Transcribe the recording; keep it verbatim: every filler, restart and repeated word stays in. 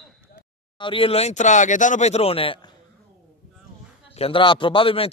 Mauriello, entra Gaetano Petrone che andrà probabilmente.